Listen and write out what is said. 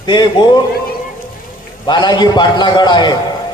ते गोट बालाजी पाटलागड आहे.